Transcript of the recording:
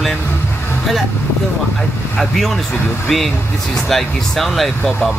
I like, you know, I be honest with you, being this is like, it sound like a cop out.